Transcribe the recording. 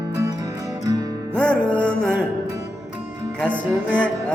외로움을 가슴에.